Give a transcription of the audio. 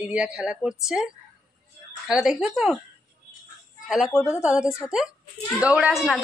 দিদিরা খেলা করছে, খেলা দেখবে তো, খেলা করবে তো দাদাদের সাথে। দৌড়াস না।